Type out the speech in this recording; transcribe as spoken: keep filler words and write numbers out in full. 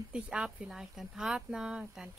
Dich ab, vielleicht dein Partner, dein